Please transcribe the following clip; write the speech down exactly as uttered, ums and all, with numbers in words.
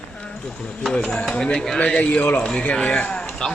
คนละถ้วยไปไม่ไม่ได้เยอะหรอกมีแค่นี้